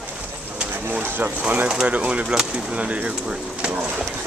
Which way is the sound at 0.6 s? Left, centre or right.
Right.